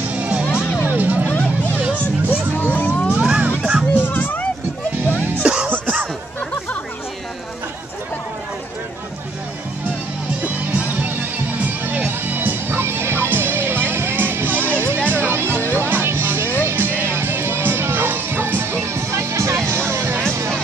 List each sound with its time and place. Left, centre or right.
0.1 s music: right
0.5 s music: left
0.8 s music: right
2.5 s music: left
3.2 s music: right
3.9 s a sound: left
5.4 s music: centre
10.4 s music: right